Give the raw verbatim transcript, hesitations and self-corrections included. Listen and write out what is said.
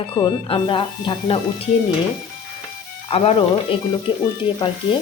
এখন আমরা ঢাকনা উঠিয়ে নিয়ে আবারও এগুলোকে উল্টিয়ে পাল্টিয়ে।